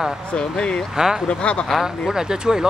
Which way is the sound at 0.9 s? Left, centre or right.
Centre.